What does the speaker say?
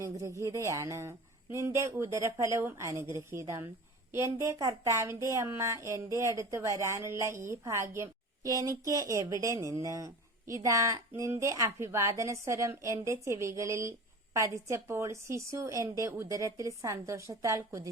അനുഗ്രഹീതയാണ്, നിന്റെ ഉദരഫലവും അനുഗ്രഹീതം. എന്റെ കർത്താവിന്റെ അമ്മ എന്റെ അടുത്ത് വരാനുള്ള ഈ ഭാഗ്യം എനിക്ക് എവിടെ നിന്ന്? ഇതാ, നിന്റെ അഭിവാദനസ്വരം എന്റെ ചെവികളിൽ പതിച്ചപ്പോൾ ശിശു എന്റെ ഉദരത്തിൽ സന്തോഷത്താൽ കുതിച്ചു.